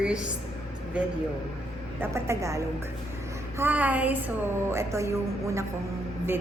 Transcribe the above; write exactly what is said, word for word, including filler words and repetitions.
First video. Dapat Tagalog. Hi! So, ito yung una kong video.